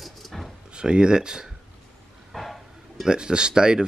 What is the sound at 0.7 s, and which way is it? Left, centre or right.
Speech, right.